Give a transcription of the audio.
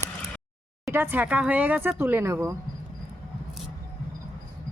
এটা ছ্যাঁকা হয়ে গেছে, তুলে নেব।